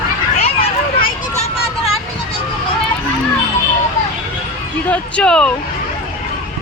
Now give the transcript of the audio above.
কি ধরছো?